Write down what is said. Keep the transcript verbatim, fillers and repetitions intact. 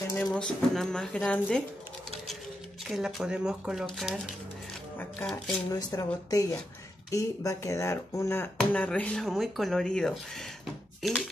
Tenemos una más grande que la podemos colocar acá en nuestra botella y va a quedar una, un arreglo muy colorido. Y